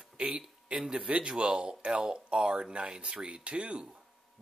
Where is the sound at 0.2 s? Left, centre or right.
Right.